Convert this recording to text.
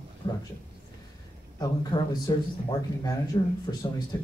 Production. Ellen currently serves as the marketing manager for Sony's